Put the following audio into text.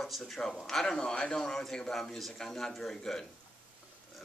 What's the trouble? I don't know. I don't know anything about music. I'm not very good.